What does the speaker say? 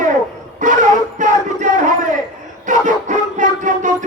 গণহত্যার বিচার হবে, ততক্ষণ পর্যন্ত।